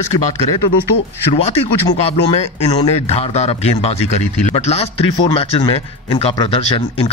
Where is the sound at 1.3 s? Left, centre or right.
Centre.